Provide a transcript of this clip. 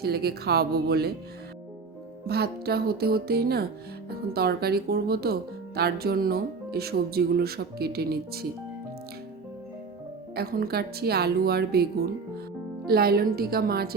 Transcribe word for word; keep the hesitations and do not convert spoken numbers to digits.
ছেলেকে খাওয়াবো বলে। ভাতটা হতে হতেই না এখন তরকারি করব, তো তার জন্য এই সবজিগুলো সব কেটে নিচ্ছি। এখন কাটছি আলু আর বেগুন। লাইলন টিকা মাছ।